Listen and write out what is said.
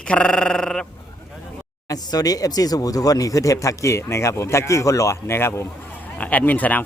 ครับ สวัสดี FC สุภูทุกคนนี่คือเทพทักกี้นะครับผมทักกี้คนหล่อนะครับผมแอดมินสนาม